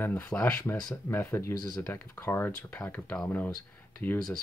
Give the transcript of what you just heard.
Then the flash method uses a deck of cards or pack of dominoes to use as